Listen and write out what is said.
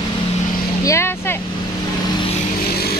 Ya, sek.